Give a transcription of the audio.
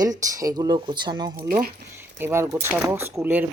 এগুলো গোছানো হলো। এবার গোছাবো স্কুলের।